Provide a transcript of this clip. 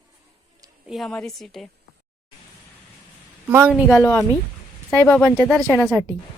ये हमारी सीट है. मग निघालो आम्ही साईबाबांच्या दर्शनासाठी.